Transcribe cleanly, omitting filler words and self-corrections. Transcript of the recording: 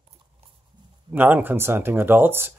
Non-consenting adults.